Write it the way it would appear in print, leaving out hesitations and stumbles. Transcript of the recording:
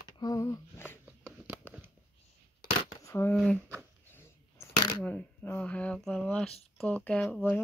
Fun. I have a let's go get.